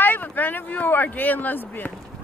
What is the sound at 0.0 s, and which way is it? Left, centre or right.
Speech, left.